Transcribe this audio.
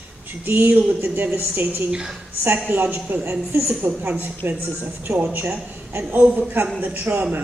To deal with the devastating psychological and physical consequences of torture and overcome the trauma.